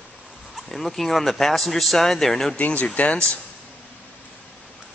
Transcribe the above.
And looking on the passenger side, there are no dings or dents.